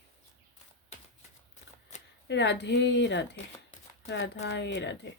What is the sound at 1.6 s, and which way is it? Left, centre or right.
Shuffling cards, left.